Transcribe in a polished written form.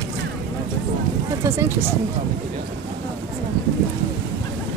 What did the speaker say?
That was interesting.